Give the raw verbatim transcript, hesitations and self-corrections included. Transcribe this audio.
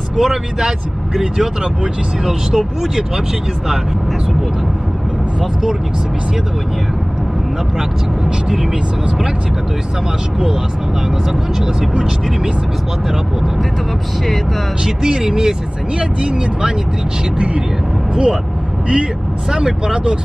Скоро, видать, грядет рабочий сезон. Что будет, вообще не знаю. Суббота. Во вторник собеседование на практику. Четыре месяца у нас практика, то есть сама школа основная у нас закончилась, и будет четыре месяца бесплатной работы. Это вообще, это... Четыре месяца. Ни один, ни два, ни три, четыре. Вот. И самый парадокс.